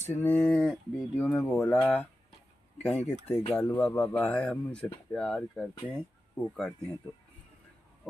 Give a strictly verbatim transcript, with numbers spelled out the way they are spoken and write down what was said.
उसने वीडियो में बोला कहीं कि तेगालुआ बाबा है, हम उनसे प्यार करते हैं, वो करते हैं तो।